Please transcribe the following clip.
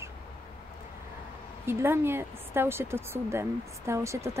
I dla mnie stało się to cudem, stało się to